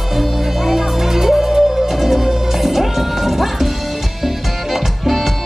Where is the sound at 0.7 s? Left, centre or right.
Centre.